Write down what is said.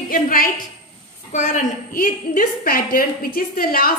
You can write square and in this pattern, which is the last.